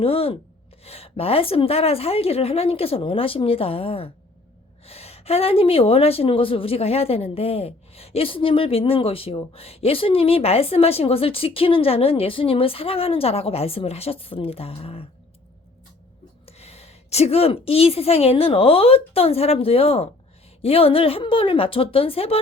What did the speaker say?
말씀 따라 살기를 하나님께서는 원하십니다. 하나님이 원하시는 것을 우리가 해야 되는데 예수님을 믿는 것이요. 예수님이 말씀하신 것을 지키는 자는 예수님을 사랑하는 자라고 말씀을 하셨습니다. 지금 이 세상에 있는 어떤 사람도요, 예언을 한 번을 맞췄던 세 번.